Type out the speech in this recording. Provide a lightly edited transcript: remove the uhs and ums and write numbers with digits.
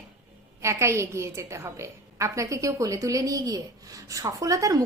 একাই এগিয়ে যেতে হবে। আপনাকে কেউ কোলে তুলে নিয়ে গিয়ে সফলতার।